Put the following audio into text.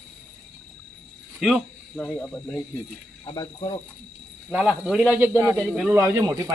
થયું? નહીં, આ બાજુ. નહીં થયું. આ બાજુ કરો. લાલા, દોડી લાવજે એકદમ પેલી. પેલું લાવજે મોટી.